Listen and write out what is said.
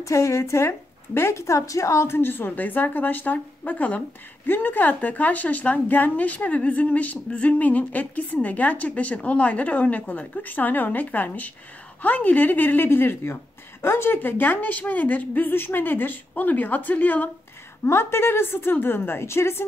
TYT B kitapçığı 6. sorudayız arkadaşlar. Bakalım. Günlük hayatta karşılaşılan genleşme ve büzülmenin etkisinde gerçekleşen olaylara örnek olarak 3 tane örnek vermiş. Hangileri verilebilir diyor. Öncelikle genleşme nedir, büzüşme nedir? Onu bir hatırlayalım. Maddeler ısıtıldığında içerisinde